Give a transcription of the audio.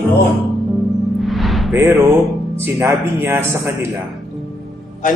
Panginoon. Pero sinabi niya sa kanila,